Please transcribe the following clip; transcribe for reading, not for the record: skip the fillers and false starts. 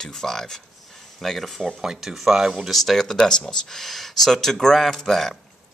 25. Negative 4.25, we'll just stay at the decimals. So to graph that,